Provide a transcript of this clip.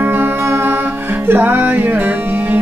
Liar.